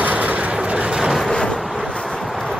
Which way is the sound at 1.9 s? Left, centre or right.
Left.